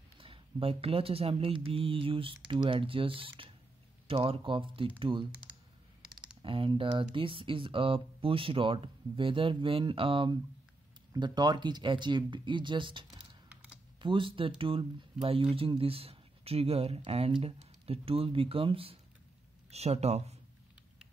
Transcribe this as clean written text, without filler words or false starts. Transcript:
By clutch assembly we use to adjust torque of the tool, and this is a push rod. Whether when the torque is achieved, it just push the tool by using this trigger and the tool becomes shut off.